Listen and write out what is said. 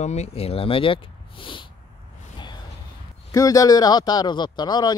Mi, én lemegyek. Küld előre határozottan, arany.